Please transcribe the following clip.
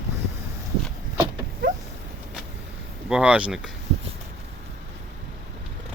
Багажник.